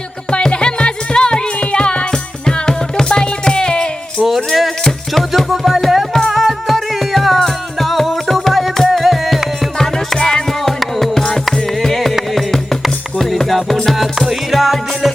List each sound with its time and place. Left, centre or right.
0.3 s music: left
4.2 s music: centre
4.8 s music: centre
5.5 s music: centre
9.7 s music: centre
13.9 s music: centre